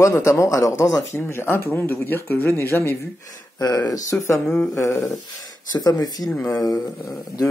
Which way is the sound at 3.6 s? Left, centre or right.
Left.